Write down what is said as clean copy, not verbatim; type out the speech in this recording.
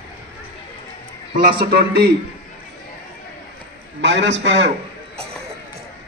Plus 20 minus 5.